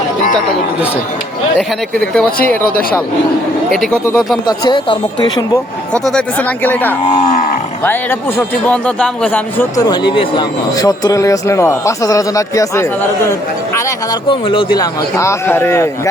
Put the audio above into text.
3-4টা করে দুধ দিচ্ছে। এখানে একটি দেখতে পাচ্ছি, এটাও দেশাল। এটি কত দরদাম চাচ্ছে তার মুখ থেকে শুনবো। কত চাইতেছেন আঙ্কেল এটা? ভাই, এটা 65 পর্যন্ত দাম গেছে, আমি 70 হলে বেচলাম। 70 হলে গেছিলেন, 5,000 জন্য আটকে আছে। 5,000 আর 1,000 কম হলেও দিলাম। আরে।